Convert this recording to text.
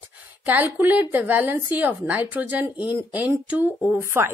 Calculate the valency of nitrogen in N2O5.